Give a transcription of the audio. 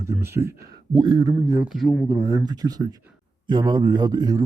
Dediğimiz şey. Bu evrimin yaratıcı olmadığına hemfikirsek, yani abi hadi evrim.